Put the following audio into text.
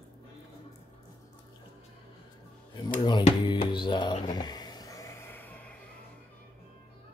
And we're going to use